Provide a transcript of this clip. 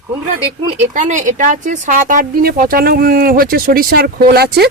বন্ধুরা দেখুন, এখানে এটা আছে 7-8 দিনে পচানো হচ্ছে সরিষার খোল আছে।